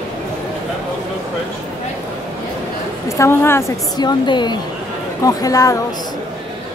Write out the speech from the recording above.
Estamos en la sección de congelados.